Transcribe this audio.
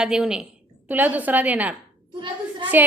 देऊ नये, तुला दुसरा देणार. तुला दुसरा.